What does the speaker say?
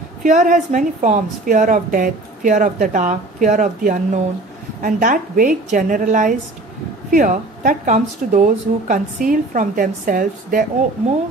Fear has many forms: fear of death, fear of the dark, fear of the unknown, and that vague generalized fear that comes to those who conceal from themselves their